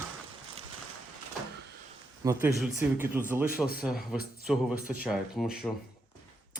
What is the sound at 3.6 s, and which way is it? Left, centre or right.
Speech, centre.